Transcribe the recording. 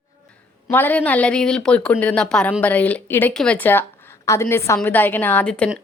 വളരെ നല്ല രീതിയിൽ പോയിക്കൊണ്ടിരുന്ന പരമ്പരയിൽ ഇടയ്ക്ക് വെച്ച അതിന്റെ സംവിധായകൻ ആദിത്യൻ.